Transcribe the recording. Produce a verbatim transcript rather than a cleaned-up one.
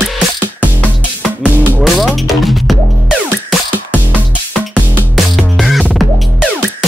Mm, Urva?